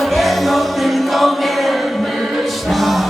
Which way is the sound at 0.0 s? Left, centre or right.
Centre.